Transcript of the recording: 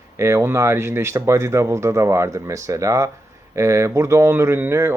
Onun haricinde işte Body Double'da da vardır mesela. Burada Onur Ünlü.